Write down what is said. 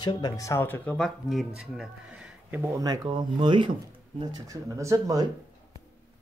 Trước đằng sau cho các bác nhìn xem là cái bộ này có mới không. Nó thực sự là nó rất mới.